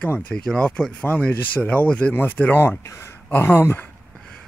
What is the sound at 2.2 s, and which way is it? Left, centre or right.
Speech, left.